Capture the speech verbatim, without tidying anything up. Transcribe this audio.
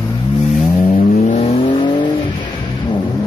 (no speech)